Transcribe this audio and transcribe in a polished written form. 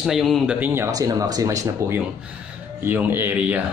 Na yung dating niya kasi na-maximize na po yung area.